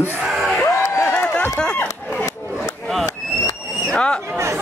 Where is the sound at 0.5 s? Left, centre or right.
Left.